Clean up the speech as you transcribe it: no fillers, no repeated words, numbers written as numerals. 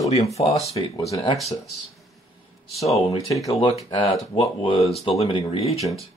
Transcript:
Sodium phosphate was in excess. So when we take a look at what was the limiting reagent,